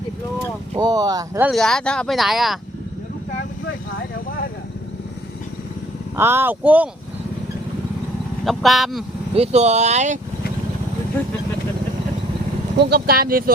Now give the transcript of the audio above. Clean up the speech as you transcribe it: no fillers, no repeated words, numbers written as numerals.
10 โล โอ้แล้วเหลือจะเอาไปไหนอ่ะ เดี๋ยวลูกกลางมาช่วยขายแถวบ้านอ่ะ อ้าวกุ้งกำกำสวยๆกุ้งกำกำส